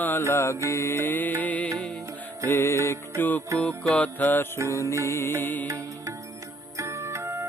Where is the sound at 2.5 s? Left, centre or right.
Left.